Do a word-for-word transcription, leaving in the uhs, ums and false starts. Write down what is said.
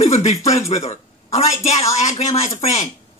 Even be friends with her. All right, Dad, I'll add Grandma as a friend.